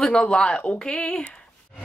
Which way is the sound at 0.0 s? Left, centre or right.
Centre.